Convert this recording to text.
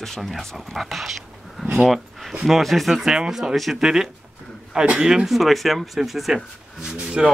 Что меня зовут Наташа. 0, 0, 67, 44, 1, 47, 77.